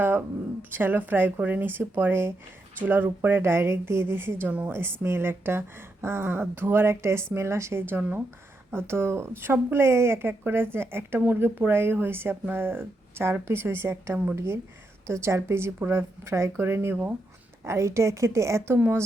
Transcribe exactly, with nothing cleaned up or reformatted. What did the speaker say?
Shallow fry করে নিছি, পরে চুলার উপরে ডাইরেক্ট দিয়ে দিছি যেন স্মেল একটা ধোয়ার একটা স্মেল আসে এই জন্য। তো সবগুলো এক এক করে একটা মুরগি পুরাই হয়েছে আপনার চার পিস হয়েছে একটা মুরগির, তো চার পিসই পুরো ফ্রাই করে নিব। আর এটা খেতে এত মজা।